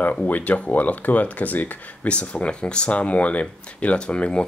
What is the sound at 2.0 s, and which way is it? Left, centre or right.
Speech, left.